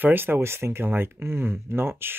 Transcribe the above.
First, I was thinking like, not